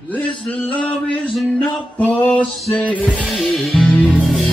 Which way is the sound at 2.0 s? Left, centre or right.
Left.